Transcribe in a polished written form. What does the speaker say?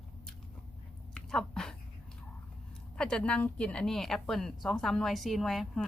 ถ้าจะนั่งกินอันนี้แอปเปิลสองสามหน่วยสี่หน่วย